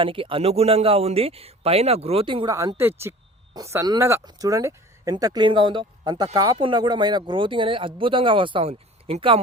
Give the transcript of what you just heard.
దానికి అనుగుణంగా ఉంది. పైన గ్రోతింగ్ కూడా అంతే సన్నగా చూడండి ఎంత క్లీన్గా ఉందో. అంత కాపు ఉన్నా కూడా పైన గ్రోతింగ్ అనేది అద్భుతంగా వస్తూ ఉంది. ఇంకా.